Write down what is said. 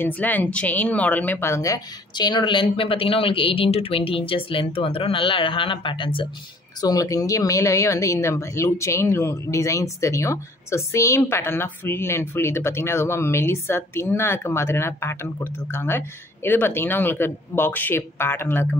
And chain மாடலுமே பாருங்கள். செயினோட லென்த்துமே பார்த்தீங்கன்னா உங்களுக்கு 18 to 20 inches length வந்துடும். நல்ல அழகான பேட்டர்ன்ஸு. ஸோ உங்களுக்கு இங்கே மேலவே வந்து இந்த செயின் டிசைன்ஸ் தெரியும். So same pattern தான் full and full. இது பார்த்திங்கன்னா ரொம்ப மெலிசாக தின்னாக இருக்க மாதிரியான பேட்டர்ன் கொடுத்துருக்காங்க. இது பார்த்திங்கன்னா உங்களுக்கு பாக்ஸ் ஷேப் பேட்டர்னில் இருக்க.